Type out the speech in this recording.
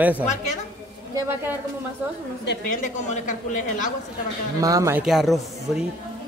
Esa. ¿Cuál queda? Que va a quedar como más soso, no sé. Depende cómo le calcules el agua, si te va a quedar. Mamá, es que arroz frito.